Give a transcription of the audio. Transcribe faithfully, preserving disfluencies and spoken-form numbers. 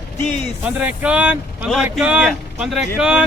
तीस. पंधरा एकावन्न, पंधरा हो, तीस घ्या. एकावन्न, पंधरा एकावन्न.